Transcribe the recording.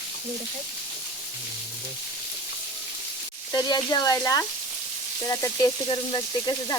एवढं काय? तर या जेवायला. तर आता टेस्ट करून बघते कसं झालं.